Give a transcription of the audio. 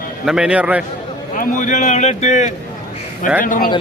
എന്നാ മെനി പറഞ്ഞേ? ആ മൂരിയാണ് അവിടെ ഇട്ട്.